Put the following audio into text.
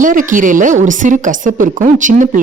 வல்லாரக்கீரையில் ஒரு சிறு கசப்பு இருக்கும். சின்ன